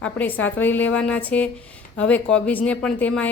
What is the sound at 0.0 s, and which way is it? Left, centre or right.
A woman's voice, centre.